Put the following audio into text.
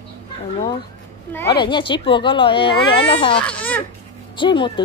Ở đây nhà chỉ buộc cái loại ở đây là hả? Chỉ một.